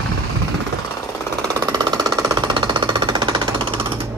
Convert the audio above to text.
(no speech)